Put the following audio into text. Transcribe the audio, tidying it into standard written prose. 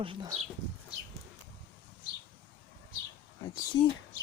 Можна. А ці.